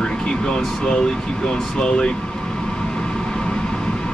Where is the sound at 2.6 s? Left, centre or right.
Centre.